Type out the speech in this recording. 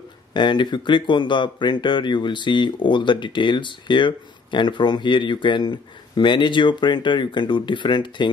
And if you click on the printer, you will see all the details here, and from here you can manage your printer, you can do different things.